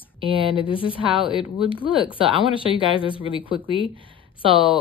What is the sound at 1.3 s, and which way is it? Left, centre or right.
Speech, centre.